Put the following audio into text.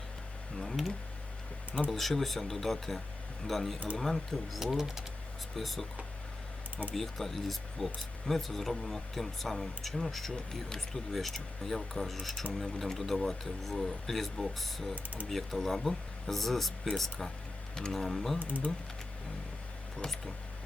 Number. Нам залишилося додати дані елементи в список об'єкта listbox. Ми це зробимо тим самим чином, що і ось тут вище. Я вкажу, що ми будемо додавати в listbox об'єкта label з списка number. Просто.